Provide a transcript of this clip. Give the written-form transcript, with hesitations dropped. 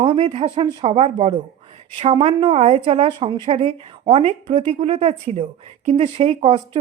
আহমেদ হাসান সবার বড়। সামান্য আয়ে চলা সংসারে অনেক প্রতিকূলতা ছিল, কিন্তু সেই কষ্ট।